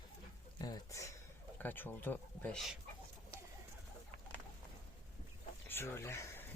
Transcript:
Evet. Kaç oldu? 5. Şöyle.